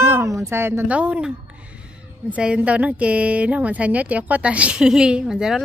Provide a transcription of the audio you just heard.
Mus ntxhais ntau ntau neeg, mus ntxhais ntau neeg ces nrog mus ntxhais nyob ces quaj tas li, mus ntxhais loj.